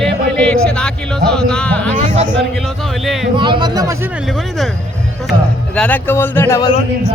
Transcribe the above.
पहिले 110 किलोचा होता, आता 70 किलोचा होले. मॉलमधल्या मशीन आणली कोणी इथं? दादा का बोलतो डबल वन.